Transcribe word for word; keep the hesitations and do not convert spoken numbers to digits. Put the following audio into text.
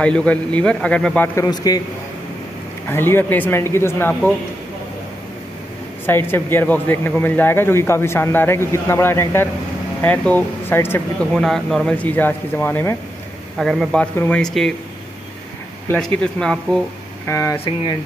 High low का liver. अगर मैं बात करूँ उसके लीवर प्लेसमेंट की तो उसमें आपको side shift gear box देखने को मिल जाएगा, जो कि काफ़ी शानदार है, क्योंकि इतना बड़ा ट्रैक्टर है तो साइड शिफ्ट भी तो होना नॉर्मल चीज़ है आज के ज़माने में। अगर मैं बात करूँ वहीं इसके क्लच की तो इसमें आपको सिंगल।